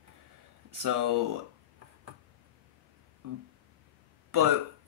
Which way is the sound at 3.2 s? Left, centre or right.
Right.